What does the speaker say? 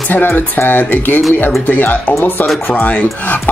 10 out of 10. It gave me everything. I almost started crying.